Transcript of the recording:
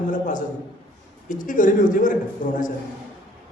मला पाजत होते. इतकी गरिबी होती बरं का द्रोणाचार्य.